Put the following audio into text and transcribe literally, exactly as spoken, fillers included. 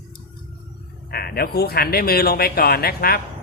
อ่าเดี๋ยวครูขันด้วยมือลงไปก่อนนะครับ